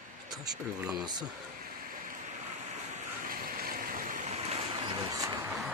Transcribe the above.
Taş uygulaması. Evet.